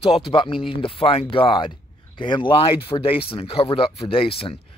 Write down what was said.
Talked about me needing to find God, okay, and lied for Dason and covered up for Dason.